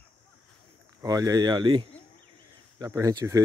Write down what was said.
Olha aí ali, dá pra gente ver.